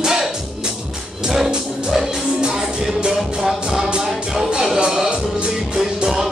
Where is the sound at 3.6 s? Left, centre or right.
Right.